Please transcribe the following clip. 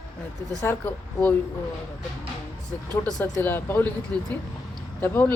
तिथं सारखं छोटंसं तिला बाहुली घेतली होती, त्या बाहुली.